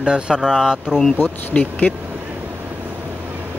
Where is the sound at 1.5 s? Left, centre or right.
Left.